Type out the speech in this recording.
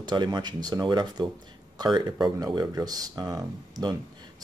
Totally matching. So now we'll have to correct the problem that we have just done.